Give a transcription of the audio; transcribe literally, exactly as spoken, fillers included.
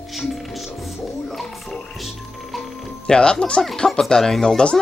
Chiefess of Forlock Forest. Yeah, that looks like a cup at that angle, doesn't